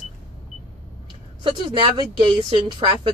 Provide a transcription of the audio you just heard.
Such as navigation, traffic